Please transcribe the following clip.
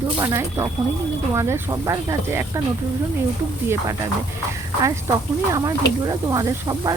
বানাই তখনই কিন্তু তোমাদের সবার কাছে একটা নোটিফিকেশন ইউটিউব দিয়ে পাঠাবে, আর তখনই আমার ভিডিওটা তোমাদের সবার।